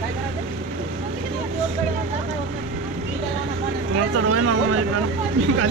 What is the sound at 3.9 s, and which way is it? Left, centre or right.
Vehicle, right.